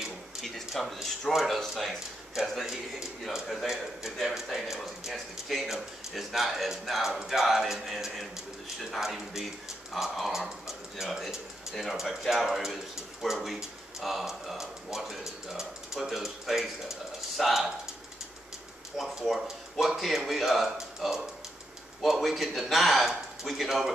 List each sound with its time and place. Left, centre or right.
0.8 s speech: centre
2.6 s a man's voice: centre
18.9 s speech: centre